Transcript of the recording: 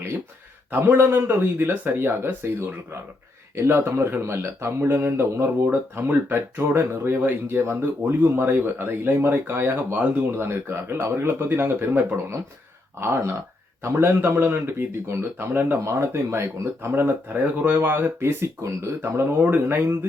தமிழன் என்ற ரீதியில சரியாக செய்து கொண்டிருக்கிறார்கள். எல்லா தமிழர்களும் அல்ல, தமிழன் என்ற உணர்வோட தமிழ் பற்றோட நிறைய இங்கே வந்து ஒளிவு மறைவு, அதை இலைமறை காயாக வாழ்ந்து கொண்டுதான் இருக்கிறார்கள். அவர்களை பத்தி நாங்கள் பெருமைப்படணும். ஆனா தமிழன் தமிழன் என்று பீத்திக்கொண்டு, தமிழன் மானத்தை மாய்க்கொண்டு, தமிழனை தரக்குறைவாக பேசிக்கொண்டு, தமிழனோடு இணைந்து.